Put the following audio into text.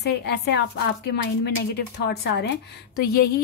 ऐसे आपके माइंड में नेगेटिव थॉट्स आ रहे हैं, तो यही।